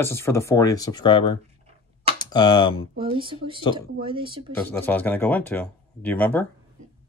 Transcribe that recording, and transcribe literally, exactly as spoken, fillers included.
This is for the fortieth subscriber. Um, What are we supposed to? So- What are they supposed to that's, that's what I was gonna go into. Do you remember?